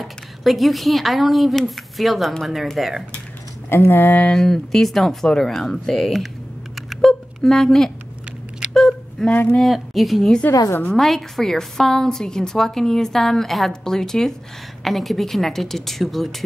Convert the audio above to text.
Like you can't, I don't even feel them when they're there. And then these don't float around. They, boop, magnet, boop, magnet. You can use it as a mic for your phone so you can talk and use them. It has Bluetooth and it could be connected to two Bluetooth.